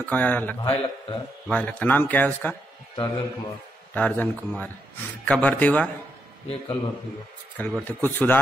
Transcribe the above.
क्या लगता? भाई लगता है। भाई लगता है। नाम क्या है उसका? टार्जन कुमार। टार्जन कुमार। कब भर्ती हुआ? ये कल भर्ती हुआ। कल भर्ती। कुछ सुधार?